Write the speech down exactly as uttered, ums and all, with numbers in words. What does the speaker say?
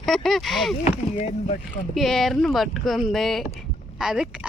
అది ఏరుని పట్టుకుంది. ఏరును పట్టుకుంది అది.